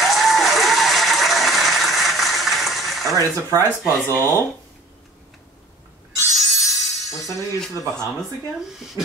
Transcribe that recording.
All right, it's a prize puzzle. We're sending you to the Bahamas again?